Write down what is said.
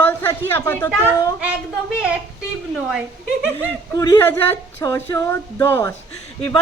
থাকি আপাতত একদমই অ্যাক্টিভ নয়। 20,610। এবার।